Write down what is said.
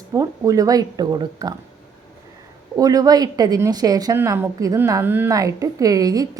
Spoon ഉലുവ ഇട്ട് കൊടുക്കാം. ഉലുവ ഇട്ടതിന് ശേഷം നമുക്കിത് നന്നായിട്ട് കഴുകി.